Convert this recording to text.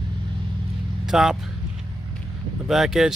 Top, the back edge.